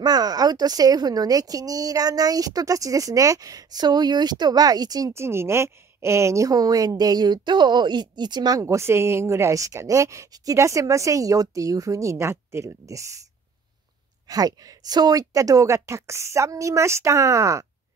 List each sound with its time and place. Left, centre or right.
0.0 s speech: right
5.1 s speech: right
8.5 s speech: right
14.2 s speech: right